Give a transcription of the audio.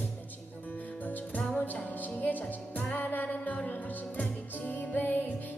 난 지금 5천 원짜리 시계 자지만 나는 너를 훨씬 하겠지, babe.